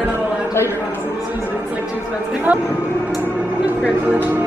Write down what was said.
Not allowed to your houses because it's like too expensive. The privilege.